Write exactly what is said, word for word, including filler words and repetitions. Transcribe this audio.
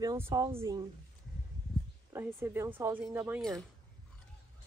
Um solzinho. Pra receber um solzinho da manhã.